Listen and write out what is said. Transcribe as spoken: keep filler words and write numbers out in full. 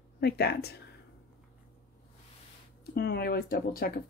Like that. Oh, I always double check, of